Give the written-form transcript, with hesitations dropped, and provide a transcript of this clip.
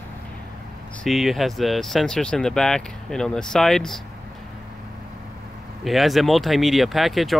See, it has the sensors in the back and on the sides. It has a multimedia package.